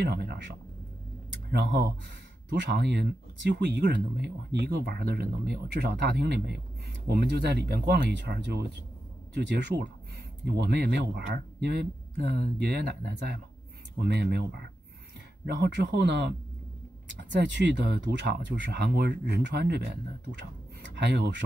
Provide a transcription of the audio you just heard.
常非常少。然后赌场也几乎一个人都没有，一个玩的人都没有，至少大厅里没有。我们就在里边逛了一圈就结束了。我们也没有玩，因为那爷爷奶奶在嘛，我们也没有玩。然后之后呢，再去的赌场就是韩国仁川这边的赌场，还有首。